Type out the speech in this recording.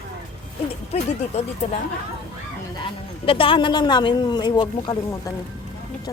Hindi, pwede dito, dito lang. Dadaanan lang namin, huwag mo kalimutan.